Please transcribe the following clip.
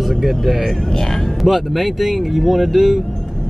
Was a good day. Yeah. But the main thing you want to do,